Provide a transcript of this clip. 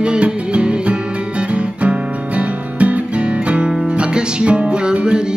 I guess you were ready.